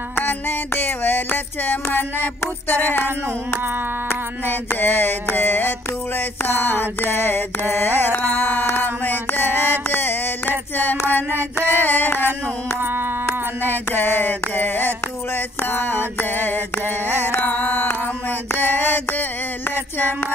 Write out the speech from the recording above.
देव लक्ष्मण पुत्र हनुमान। जय जय तुलसा जय जय राम, जय जय लक्ष्मण जय हनुमान, जय जय तुलसा जय जय राम, जय जय लक्ष्मण।